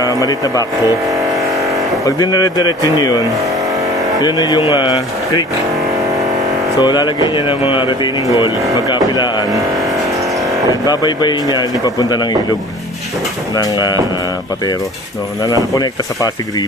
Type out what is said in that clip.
Maliit na backhoe. Pag dinire-diretso nyo yun, yun yung creek. So lalagyan niya ng mga retaining wall, magkabilaan. Yan, babaybayin niya yung papunta ng ilog ng Pateros, no, na nakakonekta sa Pasig River.